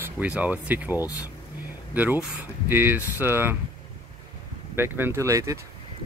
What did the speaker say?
With our thick walls. The roof is back ventilated.